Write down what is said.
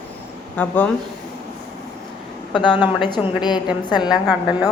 അപ്പോൾ ഇതാ നമ്മുടെ ചുങ്കിടി ഐറ്റംസ് എല്ലാം കണ്ടല്ലോ.